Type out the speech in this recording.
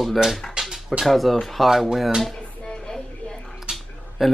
Today because of high wind. Like a snow day, yeah. And